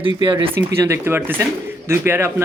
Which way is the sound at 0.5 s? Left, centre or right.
Right.